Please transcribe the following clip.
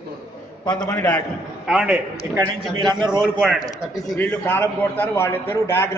కొంతమంది డయాగ్నల్. ఏమండి, ఇక్కడ నుంచి మీరందరూ రోల్ కూడండి. వీళ్ళు కాలం కొడతారు, వాళ్ళిద్దరూ డయాగ్నల్.